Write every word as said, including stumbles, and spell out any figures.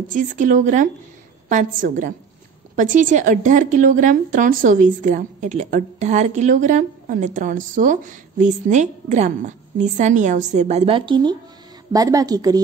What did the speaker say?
પચીસ કિલોગ્રામ પાંચસો ગ્રામ. પછી છે અઢાર કિલોગ્રામ ત્રણસો વીસ ગ્રામ, એટલે અઢાર કિલોગ્રામ અને ત્રણસો વીસને ગ્રામમાં. નિશાની આવશે બાદબાકીની. બાદબાકી કરીએ.